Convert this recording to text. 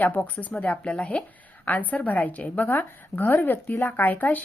या बॉक्सेसमध्ये आपल्याला हे आन्सर भरायचे आहे. बघा, घर व्यक्तीला काय काय